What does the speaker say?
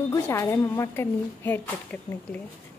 गुगू जा रहा है मम्मा का new hair cut करने के लिए।